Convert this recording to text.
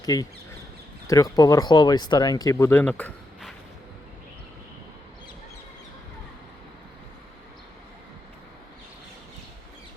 Такий трьохповерховий старенький будинок.